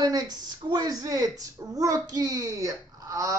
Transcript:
An exquisite rookie.